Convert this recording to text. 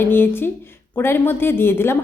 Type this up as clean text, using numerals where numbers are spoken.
নিয়েছি, কড়াইয়ের মধ্যে দিয়ে দিলাম।